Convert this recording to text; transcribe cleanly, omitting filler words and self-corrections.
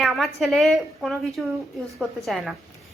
আমার ছেলে কোনো কিছু ইউজ করতে চায় না।